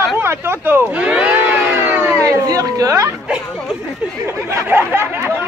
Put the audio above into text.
Matoto. Veut dire que.